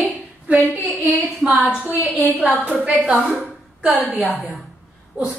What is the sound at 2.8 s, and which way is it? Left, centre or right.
Speech, right.